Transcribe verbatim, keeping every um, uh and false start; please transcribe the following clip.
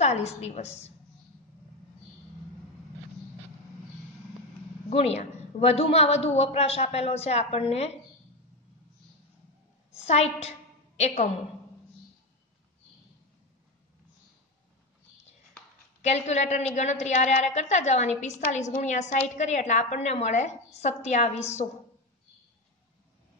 પિસ્તાલીસ દિવસ ગુણ્યા વધુમાં વધુ વપરાશ આપેલો છે આપણને સાઠ એકમો. કેલ્ક્યુલેટરની ગણતરી આરે આરે કરતા જવાની. પિસ્તાલીસ ગુણ્યા સાઠ કરીએ એટલે આપણને મળે સત્યાવીસો.